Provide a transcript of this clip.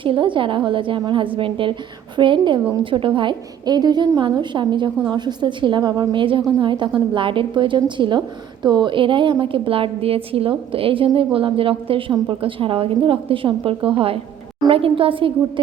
ছিল, যারা হলো যে আমার হাজব্যান্ডের ফ্রেন্ড এবং ছোট ভাই। এই দুজন মানুষ আমি যখন অসুস্থ ছিলাম, আমার মেয়ে যখন হয় তখন ব্লাডের প্রয়োজন ছিল, তো এরাই আমাকে ব্লাড দিয়েছিল। তো এই জন্যই বললাম যে রক্তের সম্পর্ক ছাড়াও কিন্তু রক্তের সম্পর্ক হয়। আমরা কিন্তু আজকে ঘুরতে